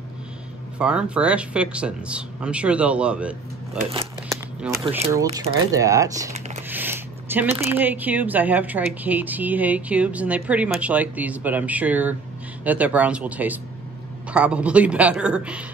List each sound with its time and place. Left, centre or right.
0.7 s speech: centre
3.9 s crumpling: centre
4.6 s speech: centre
4.8 s speech: centre